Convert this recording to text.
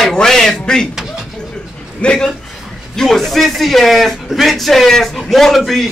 Raz B. Nigga, you a sissy ass, bitch ass, wannabe.